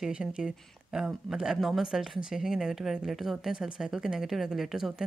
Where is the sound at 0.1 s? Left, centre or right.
Right.